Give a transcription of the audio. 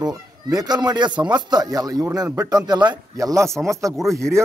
ಮೇಕಲ್ಮಡಿಯ ಸಮಸ್ತ ಎಲ್ಲ ಇವ್ರನ್ನೇನು ಬಿಟ್ಟಂತೆಲ್ಲ ಎಲ್ಲ ಸಮಸ್ತ ಗುರು ಹಿರಿಯರು.